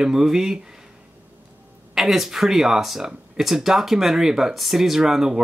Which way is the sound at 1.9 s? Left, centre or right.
Centre.